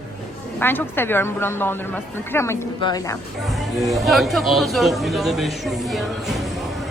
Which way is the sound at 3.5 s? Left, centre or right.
Centre.